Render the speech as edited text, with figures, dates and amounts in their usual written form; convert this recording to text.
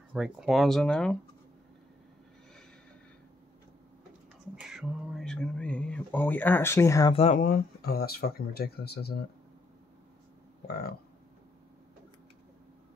Rayquaza now. Not sure where he's going to be. Oh, we actually have that one? Oh, that's fucking ridiculous, isn't it? Wow.